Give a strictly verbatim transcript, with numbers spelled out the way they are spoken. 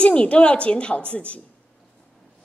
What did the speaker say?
实你都要检讨自己。